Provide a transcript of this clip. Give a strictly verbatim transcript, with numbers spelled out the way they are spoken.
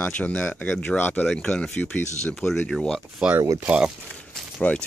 Notch on that. I gotta drop it. I can cut in a few pieces and put it in your firewood pile. Probably.